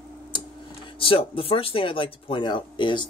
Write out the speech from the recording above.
So, the first thing I'd like to point out is